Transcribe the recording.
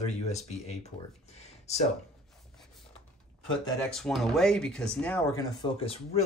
USB-A port. So put that X1 away because now we're going to focus really